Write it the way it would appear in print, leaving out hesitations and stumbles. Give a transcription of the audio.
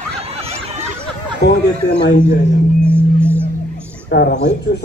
Pongge te mai jaya. Kara mai.